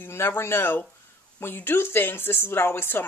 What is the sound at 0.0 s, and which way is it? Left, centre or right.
Speech, left.